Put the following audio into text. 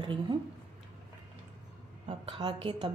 रही हूँ। अब खा के तब।